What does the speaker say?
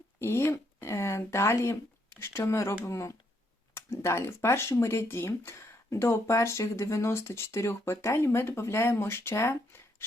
І далі, що ми робимо далі? В першому ряді до перших 94 петель ми додаємо ще